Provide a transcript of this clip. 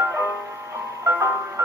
(no speech)